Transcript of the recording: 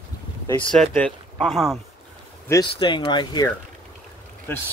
They said that this thing right here, this